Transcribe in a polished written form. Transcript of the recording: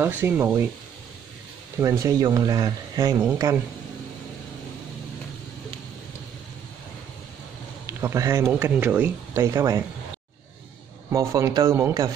Ớt xí muội thì mình sẽ dùng là 2 muỗng canh hoặc là 2 muỗng canh rưỡi tùy các bạn. 1/4 muỗng cà.